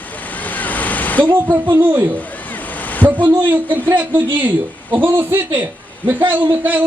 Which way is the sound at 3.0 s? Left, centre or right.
Right.